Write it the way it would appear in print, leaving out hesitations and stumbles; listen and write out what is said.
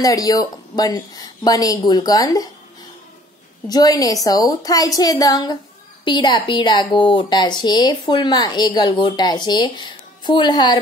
પાંદડીઓ બને ગુલકંદ, જોઈને સૌ થાય છે દંગ. પીળા પીળા ગોટા છે, ફૂલમાં એ ગલગોટા છે, ફૂલહાર.